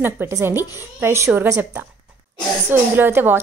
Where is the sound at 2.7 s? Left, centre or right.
Right.